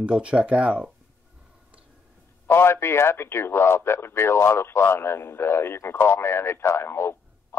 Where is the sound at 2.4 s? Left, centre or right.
Left.